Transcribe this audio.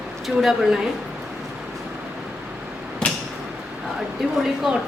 299. അടിപൊളി കോട്ടൺ.